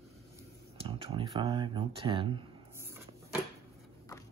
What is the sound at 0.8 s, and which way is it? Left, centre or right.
Speech, centre.